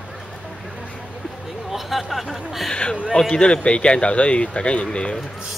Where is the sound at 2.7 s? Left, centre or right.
Left.